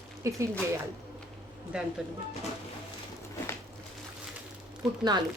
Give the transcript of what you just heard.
Tiffin చేయాలి దాంతో. పుట్నాలు.